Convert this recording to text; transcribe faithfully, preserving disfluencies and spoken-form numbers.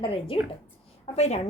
രണ്ടര ഇഞ്ച് കിട്ടും. അപ്പോൾ ഈ രണ്ട്.